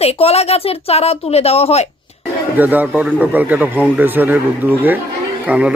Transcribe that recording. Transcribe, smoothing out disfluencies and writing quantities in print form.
কলা গাছের চারা তুলে দেওয়া হয়। যে the Toronto Calcutta ফাউন্ডেশনের উদ্যোগে কানাডা।